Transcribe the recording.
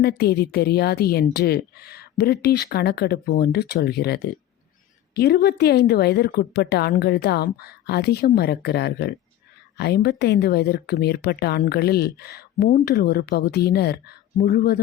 தேதி தெரியாது என்று பிரிட்டிஷ் கணக்கெடுப்பு ஒன்று சொல்கிறது. 25 வயதிற்குட்பட்ட ஆண்கள்தாம் அதிகம் மறக்கிறார்கள். 55 வயதிற்கு மேற்பட்ட ஆண்களில் மூன்றில் ஒரு பகுதியினர் முழுவதும்.